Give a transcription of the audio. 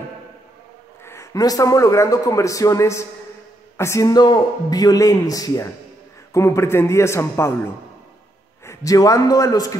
No estamos logrando conversiones haciendo violencia, como pretendía San Pablo, llevando a los